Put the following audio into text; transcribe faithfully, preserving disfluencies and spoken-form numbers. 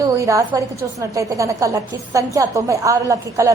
ఈ రాశి వారికి చూసినట్లయితే గనక లక్కీ సంఖ్య తొంభై ఆరు, లక్కీ కలర్.